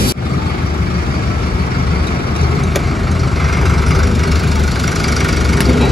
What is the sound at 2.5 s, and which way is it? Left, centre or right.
Vehicle, centre.